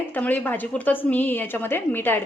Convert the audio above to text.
त्यामुळे भाजीपुरतंच मी याच्यामध्ये मीठ ॲड.